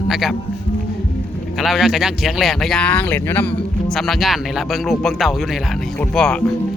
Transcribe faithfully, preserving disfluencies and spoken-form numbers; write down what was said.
นะครับ ก็เรายังก็ยังแข็งแรงนะยังเล่นอยู่น้ำสำนักงานนี่ละเบิ่งลูกเบิ่งเต้าอยู่นี่ละนี่คุณพ่อ